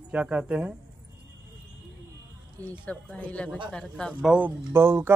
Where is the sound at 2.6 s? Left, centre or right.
Left.